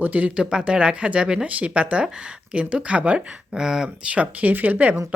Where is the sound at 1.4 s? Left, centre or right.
Right.